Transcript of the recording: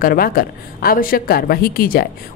करवाकर आवश्यक कार्रवाई की जाए।